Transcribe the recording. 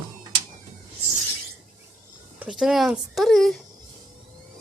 Fırtına yansıtları.